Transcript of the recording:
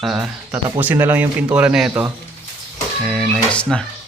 Tatapusin na lang yung pintura na ito. And ayos na.